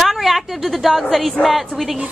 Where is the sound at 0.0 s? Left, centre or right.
Centre.